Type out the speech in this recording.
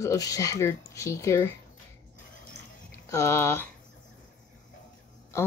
Of Shattered Cheeker. Oh.